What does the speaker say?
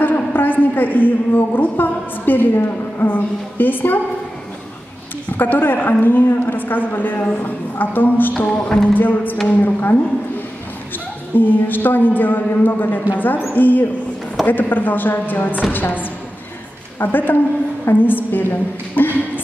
Праздника и его группа спели песню, в которой они рассказывали о том, что они делают своими руками и что они делали много лет назад, и это продолжают делать сейчас. Об этом они спели.